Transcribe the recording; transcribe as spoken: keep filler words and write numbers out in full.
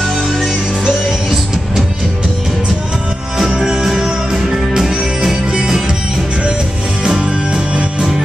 Face with the dawn of.